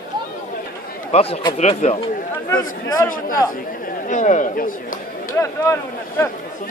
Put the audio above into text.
Xas ḥeqq tlata.